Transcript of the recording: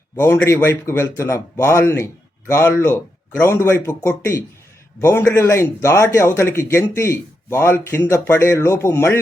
Boundary వైపుకు వెళ్తున్న బాల్ని గాల్లో గ్రౌండ్ వైపు కొట్టి బౌండరీ లైన్ దాటి అవతలికి గెంతి బాల్ కింద పడే లోపు మళ్ళీ.